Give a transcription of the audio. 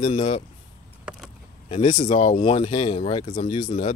Up, and this is all one hand, right? Because I'm using the other.